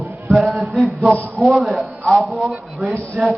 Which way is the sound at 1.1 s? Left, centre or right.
Left.